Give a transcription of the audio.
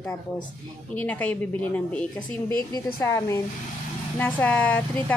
Tapos, hindi na kayo bibili ng biik. Kasi yung biik dito sa amin, nasa 3,000.